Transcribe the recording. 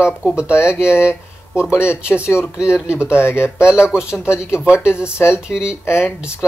आपको बताया गया है और बड़े अच्छे से और क्लियरली बताया गया है। पहला क्वेश्चन था जी कि what is cell theory and describe।